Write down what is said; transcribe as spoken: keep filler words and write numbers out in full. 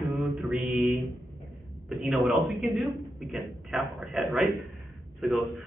Two, three. But you know what else we can do? We can tap our head, right? So it goes.